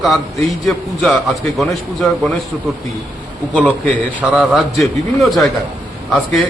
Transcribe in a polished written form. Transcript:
আর এই যে পূজা, আজকে গণেশ পূজা, গণেশ চতুর্থী উপলক্ষে সারা রাজ্যে বিভিন্ন জায়গায় আজকে।